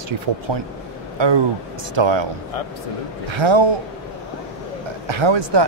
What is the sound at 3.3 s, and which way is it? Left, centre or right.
Speech, right.